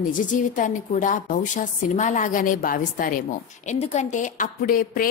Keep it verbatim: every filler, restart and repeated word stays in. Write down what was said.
నిజ జీవితాన్ని కూడా బహుశా సినిమా లాగానే భావిస్తారేమో. ఎందుకంటే అప్పుడే ప్రేమ.